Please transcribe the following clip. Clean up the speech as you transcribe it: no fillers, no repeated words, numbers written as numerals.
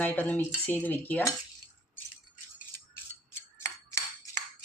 നന്നായിട്ടൊന്ന് മിക്സ് ചെയ്ത് വെക്കുക.